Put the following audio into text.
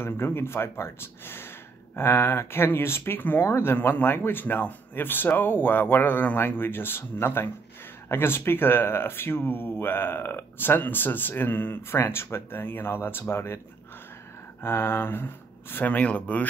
I'm doing it in 5 parts. Can you speak more than one language? No. If so, what other languages? Nothing. I can speak a few sentences in French, but, you know, that's about it. Fermez la bouche.